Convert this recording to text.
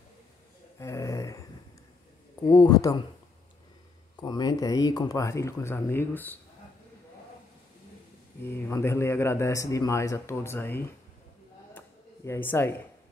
Curtam, comentem aí, compartilhem com os amigos. E Vanderlei agradece demais a todos aí. E é isso aí.